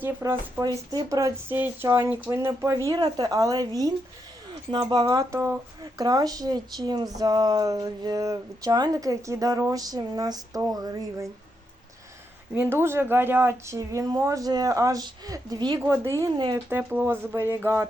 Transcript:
Хотів розповісти про цей чайник. Ви не повірите, але він набагато краще, ніж за чайник, який дорожчий на 100 гривень. Він дуже гарячий, він може аж 2 години тепло зберігати.